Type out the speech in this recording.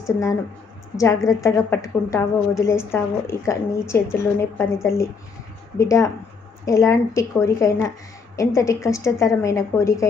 ఇస్తున్నాను. జాగ్రత్తగా పట్టుకుంటావో వదిలేస్తావో ఇక నీ చేతుల్లోనే పని తల్లి. బిడ్డ, ఎలాంటి కోరికైనా, ఎంతటి కష్టతరమైన కోరిక.